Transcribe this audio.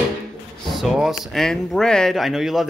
Sauce and bread. I know you love